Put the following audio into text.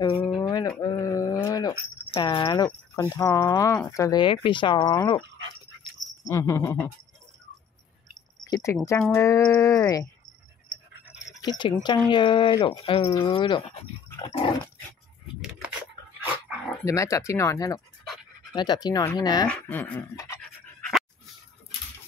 เออลูกเออลูกจ๋าลูกคนท้องตัวเล็กปี2ลูก คิดถึงจังเลย คิดถึงจังเลยลูกเออลูก เดี๋ยวแม่จัดที่นอนให้ลูก แม่จัดที่นอนให้นะ